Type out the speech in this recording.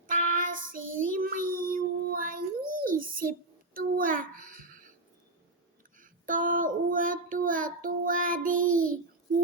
ตาสีมีวัว20ตัว ตออัวตัวตัวดี